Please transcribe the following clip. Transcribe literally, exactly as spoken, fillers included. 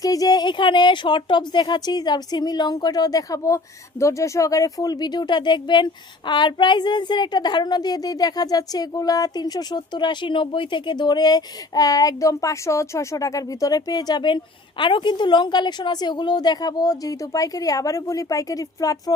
এই যে এখানে শর্ট টপস দেখাচ্ছি, তার সেমি লং কটাও দেখাবো। ধৈর্য সহকারে ফুল ভিডিওটা দেখবেন। আর প্রাইস রেঞ্জের একটা ধারণা দিয়ে দিয়ে দেখা যাচ্ছে এগুলা তিনশো সত্তর আশি নব্বই থেকে ধরে একদম পাঁচশো ছয়শো টাকার ভিতরে পেয়ে যাবেন। আরও কিন্তু লং কালেকশন আছে, ওগুলোও দেখাবো। যেহেতু পাইকারি, আবারও বলি পাইকারি প্ল্যাটফর্ম।